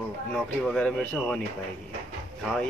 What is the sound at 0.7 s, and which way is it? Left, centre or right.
Music, centre.